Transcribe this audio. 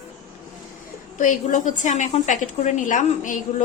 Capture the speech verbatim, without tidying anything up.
তো এইগুলো হচ্ছে আমি এখন প্যাকেট করে নিলাম। এইগুলো।